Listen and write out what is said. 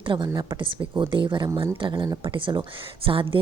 ಮಂತ್ರವನ್ನು ಪಠಿಸಬೇಕು. ದೇವರ ಮಂತ್ರಗಳನ್ನು ಪಠಿಸಲು ಸಾಧ್ಯ.